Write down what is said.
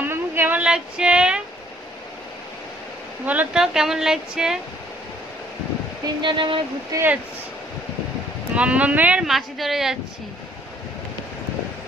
মাম্মাম কেমন লাগছে বলো তো, কেমন লাগছে? তিনজনে আমরা ঘুরতে যাচ্ছি, মাম্মামের মাসি ধরে যাচ্ছি।